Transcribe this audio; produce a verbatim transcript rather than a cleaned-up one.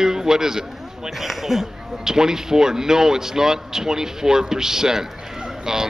What is it? twenty-four. twenty-four. No, it's not twenty-four percent. Um,